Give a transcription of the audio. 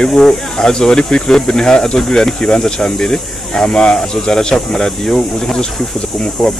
Ego, azoba ari kuri club, niho azogirira n'ikibanza ca mbere, hama azoza araca ku maradiyo uzo kwifuza kumuko.